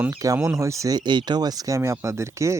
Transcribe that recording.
কেমন হয়েছে এইটাও আজকে আমি আপনাদেরকে।